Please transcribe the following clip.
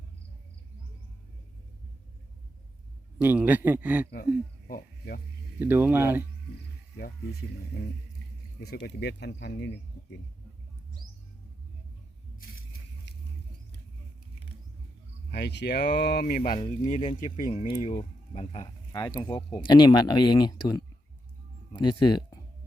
นิ่งเลย เออโอ้เดี๋ยว จะดูมาเลย เดี๋ยวดีชิมหน่อยมันรู้สึกว่าจะเบ็ดพันๆนิดนึงจริงไผ่เขียวมีบันมีเล่นจิปปิ้งมีอยู่บันพระขายตรงหัวโขง อันนี้มัดเอาเองนี่ทุนได้ซื้อ